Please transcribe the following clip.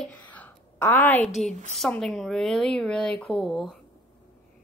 I did something really, really cool.